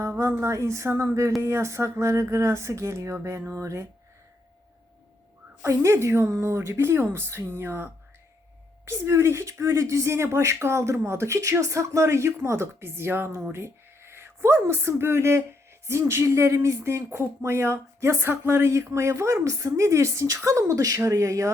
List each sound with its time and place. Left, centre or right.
0.1 s speech: right
5.6 s speech: right